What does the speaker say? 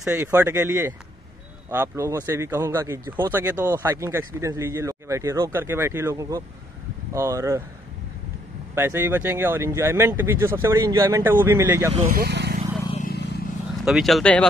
Effort के लिए। आप लोगों से भी कहूँगा कि हो सके तो हाइकिंग का एक्सपीरियंस लीजिए, लोग बैठिए, रोक करके बैठिए लोगों को, और पैसे भी बचेंगे और इन्जॉयमेंट भी, जो सबसे बड़ी इन्जॉयमेंट है वो भी मिलेगी आप लोगों को। तो अभी चलते हैं।